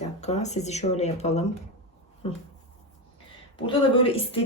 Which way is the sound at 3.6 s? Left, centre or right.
Centre.